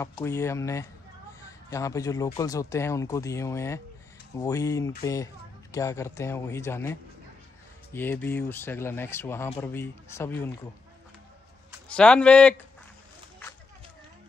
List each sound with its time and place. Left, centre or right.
0.0 s speech: centre
11.9 s speech: centre